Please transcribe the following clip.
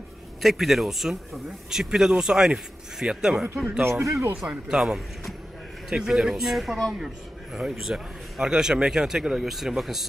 Tek pideli olsun. Tabii. Çift pide de olsa aynı fiyat değil mi? Tabii. Tamam. Üç pideli de olsa aynı fiyat. Tamam. Tek Biz de pideli olsun. ekmeğe para almıyoruz. Aha, güzel. Arkadaşlar mekanı tekrar göstereyim. Bakın size.